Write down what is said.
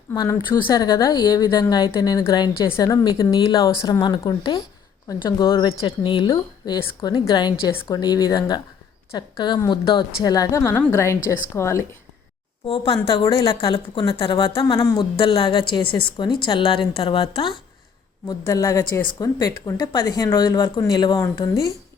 మనం చూసారు కదా ఏ విధంగా అయితే నేను గ్రైండ్ చేశానో. మీకు నీళ్ళు అవసరం అనుకుంటే కొంచెం గోరువెచ్చటి నీళ్ళు వేసుకొని గ్రైండ్ చేసుకోండి. ఈ విధంగా చక్కగా ముద్ద వచ్చేలాగా మనం గ్రైండ్ చేసుకోవాలి. పోపు అంతా కూడా ఇలా కలుపుకున్న తర్వాత మనం ముద్దల్లాగా చేసేసుకొని చల్లారిన తర్వాత ముద్దల్లాగా చేసుకొని పెట్టుకుంటే 15 రోజుల వరకు నిల్వ ఉంటుంది.